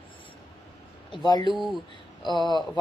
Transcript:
వాళ్ళు.